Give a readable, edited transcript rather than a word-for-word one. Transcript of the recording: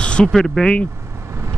Super bem.